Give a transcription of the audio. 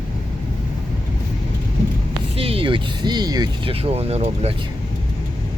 Сіють, сіють, чи що вони роблять?